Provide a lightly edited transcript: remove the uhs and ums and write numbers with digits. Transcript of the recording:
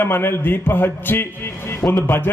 ಮನೇಲಿ ದೀಪ ಹಚ್ಚಿ ಒಂದು ಭಜನೆ.